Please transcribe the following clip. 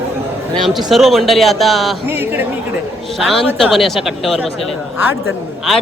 आणि आमची सर्व मंडळी आता मी इकडे शांतपणे अशा कट्ट्यावर बसलेले आहेत. 8 जण. 8.